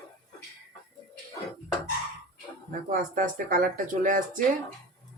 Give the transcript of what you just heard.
দেখো আস্তে আস্তে কালারটা চলে আসছে।